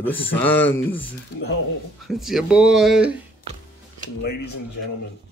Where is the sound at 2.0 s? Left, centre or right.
Centre.